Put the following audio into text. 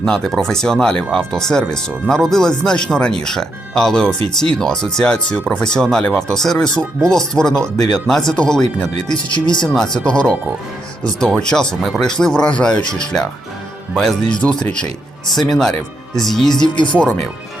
Об'єднати професіоналів автосервісу народилась значно раніше, але офіційно Асоціацію професіоналів автосервісу було створено 19 липня 2018 року. З того часу ми пройшли вражаючий шлях: безліч зустрічей, семінарів, з'їздів і форумів.